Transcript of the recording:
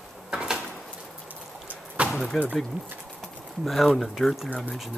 Well, they've got a big mound of dirt there I mentioned.